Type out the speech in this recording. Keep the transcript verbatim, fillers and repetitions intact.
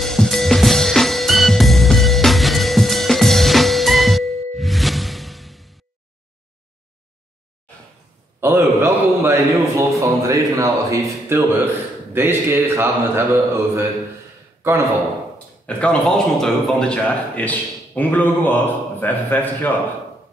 Hallo, welkom bij een nieuwe vlog van het Regionaal Archief Tilburg. Deze keer gaan we het hebben over carnaval. Het carnavalsmotto van dit jaar is ongelogen waar, vijfenvijftig jaar.